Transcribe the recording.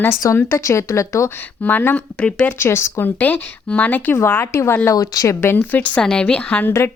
మన సొంత చేతులతో మనం ప్రిపేర్ చేసుకుంటే మనకి వాటి వల్ల వచ్చే బెనిఫిట్స్ అనేవి 100.